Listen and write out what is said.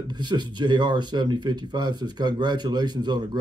This is JR7055 says, congratulations on a great